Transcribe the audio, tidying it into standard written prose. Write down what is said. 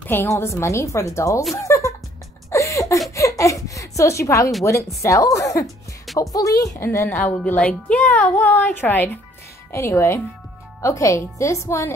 Paying all this money for the dolls. So she probably wouldn't sell, hopefully. And then I would be like, yeah, well, I tried. Anyway, okay, this one.